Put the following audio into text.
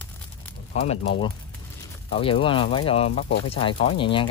Khói mịt mù luôn. Tổ dữ quá, bắt buộc phải xài khói nhẹ nha.